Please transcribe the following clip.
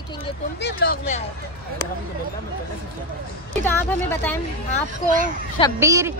तुम भी ब्लॉग में आए। तो आप हमें बताएं, आपको शब्बीर।